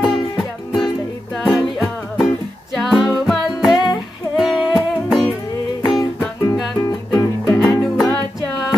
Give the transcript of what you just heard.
ගැම්මට ඉතාලි ආවා. චාෝ මල්ලේ අංගන් ඉඳ හිට ඇඬුවා. චාෝ.